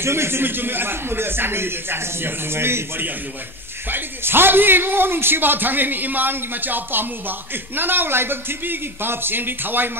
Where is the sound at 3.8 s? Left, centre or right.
Right.